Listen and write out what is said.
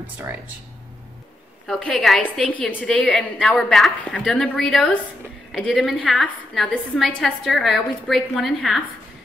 Storage. Okay guys, thank you. And today, and now we're back. I've done the burritos. I did them in half. Now this is my tester. I always break one in half.